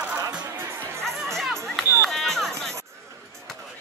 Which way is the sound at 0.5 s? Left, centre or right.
Right.